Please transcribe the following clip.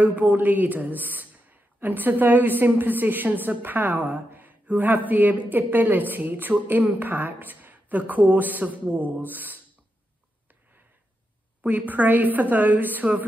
Global leaders and to those in positions of power who have the ability to impact the course of wars. We pray for those who have